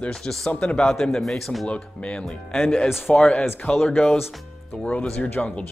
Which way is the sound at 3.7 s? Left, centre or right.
Centre.